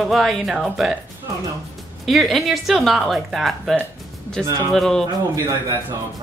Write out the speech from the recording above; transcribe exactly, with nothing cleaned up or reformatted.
Blah, you know, but. Oh, no. You're, and you're still not like that, but just no, a little. I won't be like that till I'm